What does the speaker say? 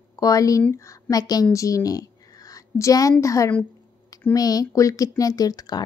Colin McKenzie ने। जैन धर्म में कुल कितने तीर्थंकर?